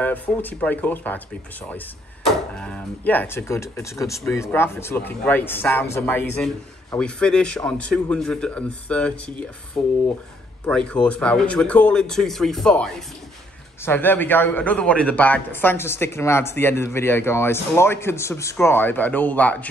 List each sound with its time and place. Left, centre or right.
0.0 s speech: centre
2.5 s a man's voice: centre